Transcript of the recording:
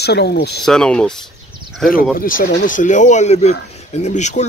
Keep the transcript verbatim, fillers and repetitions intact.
سنة ونص. سنة ونص. حلو برضه. حدود سنة ونص اللي هو اللي بي... ان مش كل.